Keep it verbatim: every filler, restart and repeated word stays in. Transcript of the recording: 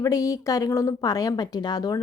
ഇവിടെ ഈ കാര്യങ്ങളൊന്നും പറയാൻ പറ്റില്ല. അതുകൊണ്ട്.